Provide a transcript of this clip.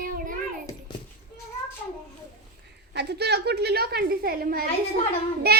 आता तुला कुठलं लोखंड दिसायला मला?